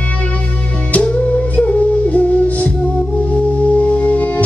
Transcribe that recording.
Down from the storm.